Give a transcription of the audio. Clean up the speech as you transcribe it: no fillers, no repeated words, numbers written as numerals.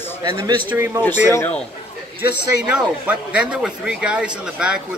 And the Mystery Mobile. Just say no. Just say no. But then there were three guys in the back with